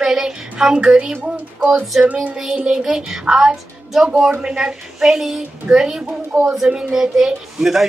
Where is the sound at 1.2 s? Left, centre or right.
Right.